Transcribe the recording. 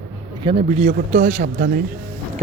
এখানে ভিডিও করতে হয় সাবধানে।